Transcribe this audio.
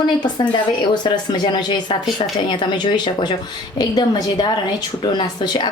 પસંદ આવે એવો સરસ મજાનો છે. સાથે સાથે અહીંયા તમે જોઈ શકો છો, એકદમ મજેદાર અને છૂટો નાસ્તો છે. આ.